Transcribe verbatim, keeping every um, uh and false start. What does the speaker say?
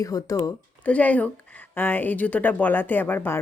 হতো। তো যাই হোক, এই জুতোটা বলাতে আবার বার।